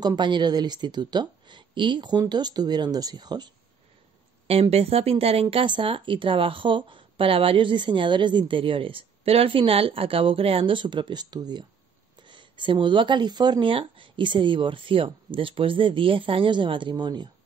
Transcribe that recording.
Compañero del instituto y juntos tuvieron dos hijos. Empezó a pintar en casa y trabajó para varios diseñadores de interiores, pero al final acabó creando su propio estudio. Se mudó a California y se divorció después de 10 años de matrimonio.